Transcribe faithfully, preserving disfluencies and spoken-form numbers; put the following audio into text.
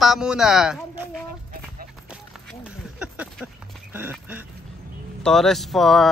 Pa muna. Torres Farm.